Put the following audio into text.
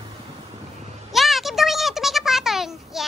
Yeah, keep doing it to make a pattern. Yeah.